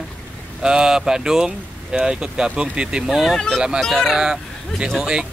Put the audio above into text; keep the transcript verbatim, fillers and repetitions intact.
Eh, Bandung ya, ikut gabung di Timuk dalam acara C O X.